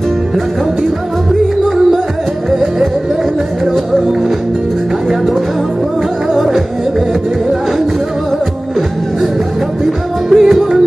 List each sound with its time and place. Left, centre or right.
2.5 s music: centre
6.3 s music: centre
9.8 s music: centre